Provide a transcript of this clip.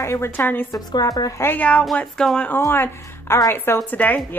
A returning subscriber, hey y'all, what's going on? All right, so today,